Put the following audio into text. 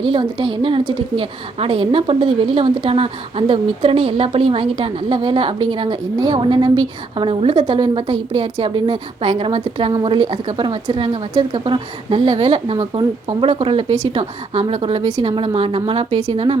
வெளியில் வந்துட்டேன், என்ன நினச்சிட்டு இருக்கீங்க? ஆட என்ன பண்ணுறது, வெளியில் வந்துட்டானா அந்த மித்திரனே எல்லா பழியும் வாங்கிட்டான், நல்ல வேலை அப்படிங்கிறாங்க. என்னையா உன்னை நம்பி அவனை உள்ளுக்க தள்ளுவேன்னு பார்த்தா இப்படி ஆச்சு அப்படின்னு பயங்கரமாக திட்டுறாங்க முரளி. அதுக்கப்புறம் வச்சிடுறாங்க. வச்சதுக்கப்புறம் நல்ல வேலை நம்ம பொம்பளை குரலில் பேசிட்டோம், ஆம்பளை குரலில் பேசி நம்மளாக பேசியிருந்தோம்னா.